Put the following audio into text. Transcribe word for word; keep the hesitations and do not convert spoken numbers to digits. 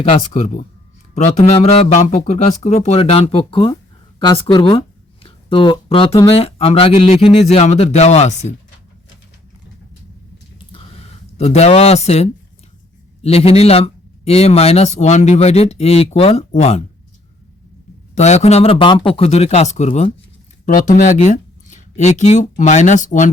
কাজ করব। প্রথমে আমরা বাম পক্ষের কাজ করব, পরে ডান পক্ষ কাজ করব। তো প্রথমে আমরা আগে লিখে নিই যে আমাদের দেওয়া আছে। তো দেওয়া আছে লিখে নিলাম a minus one divided a equal one। তো এখন আমরা বাম পক্ষ ধরে কাজ করব। প্রথমে আগে এ cube minus one.